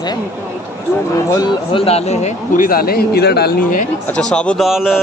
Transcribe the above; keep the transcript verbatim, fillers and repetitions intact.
है whole whole दालें हैं, पूरी दालें इधर डालनी है। अच्छा, साबुत दाल।